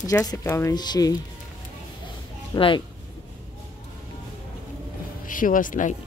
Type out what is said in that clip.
Jessica when she was like.